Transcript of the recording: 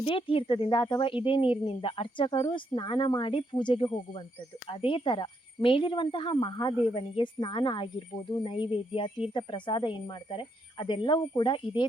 ಇದೇ ತೀರ್ಥದಿಂದ ಅಥವಾ ಇದೇ ನೀರಿನಿಂದ ಅರ್ಚಕರು ಸ್ನಾನ ಮಾಡಿ ಪೂಜೆಗೆ ಹೋಗುವಂಥದ್ದು. ಅದೇ ಥರ ಮೇಲಿರುವಂತಹ ಮಹಾದೇವನಿಗೆ ಸ್ನಾನ ಆಗಿರ್ಬೋದು, ನೈವೇದ್ಯ, ತೀರ್ಥ ಪ್ರಸಾದ ಏನು ಮಾಡ್ತಾರೆ ಅದೆಲ್ಲವೂ ಕೂಡ ಇದೇ.